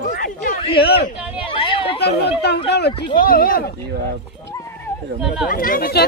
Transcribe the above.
Tao đâu là chỉ.